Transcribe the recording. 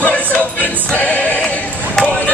Rise up and slay.